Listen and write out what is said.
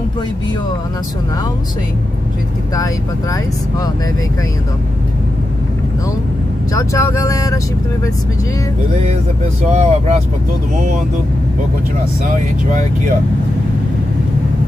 Proibir a nacional, não sei. Do jeito que tá aí pra trás, ó, neve aí caindo, ó. Então, tchau, tchau, galera. Chip também vai despedir. Beleza, pessoal. Abraço pra todo mundo. Boa continuação e a gente vai aqui, ó.